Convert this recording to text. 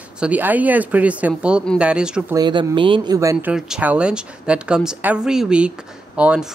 So the idea is pretty simple, and that is to play the Maineventer challenge that comes every week on